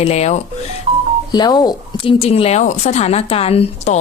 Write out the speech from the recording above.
แล้ว แล้วจริงๆแล้วสถานการณ์ต่อ